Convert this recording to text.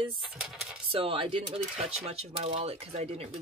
So I didn't really touch much of my wallet because I didn't really